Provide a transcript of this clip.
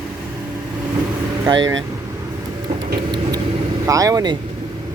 ไก่ไหม ขายวันนี้